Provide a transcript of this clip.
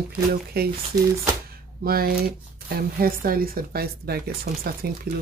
Pillowcases. My hairstylist advised that I get some satin pillow.